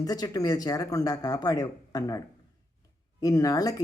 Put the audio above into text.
చింత చెట్టు మీద చేరకుండా కాపాడావు అన్నాడు. ఇన్నాళ్లకి.